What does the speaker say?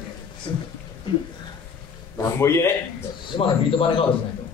何も言えね。今のビートバネガードじゃないと。